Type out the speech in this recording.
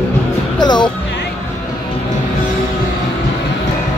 Hello.